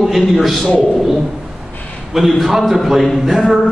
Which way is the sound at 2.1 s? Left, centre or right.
Centre.